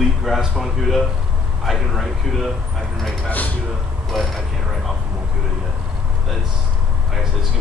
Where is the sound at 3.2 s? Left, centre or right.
Left.